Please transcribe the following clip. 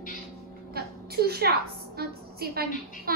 Got two shots. Let's see if I can find.